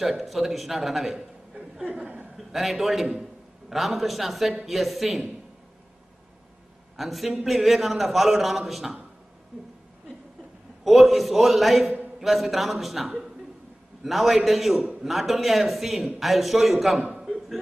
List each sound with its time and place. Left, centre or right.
0.0 s a man's voice: centre
1.9 s chuckle: right
2.3 s a man's voice: centre
7.0 s a man's voice: centre
9.5 s a sound: centre
10.8 s a man's voice: centre
14.8 s a man's voice: right
15.0 s a man's voice: centre
17.0 s a sound: centre